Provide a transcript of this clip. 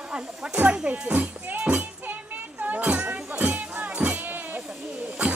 પટી વળી ગઈ છે.